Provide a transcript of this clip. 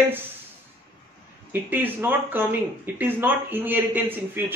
It is not coming. It is not inheritance in future.